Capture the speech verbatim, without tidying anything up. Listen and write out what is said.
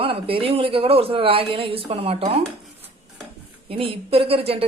நம்ம பெரியவங்களுக்கு கூட ஒரு சில ராகியெல்லாம் யூஸ் பண்ண மாட்டோம். இனி இப்போ இருக்கிற ஜென்ரேஷன்.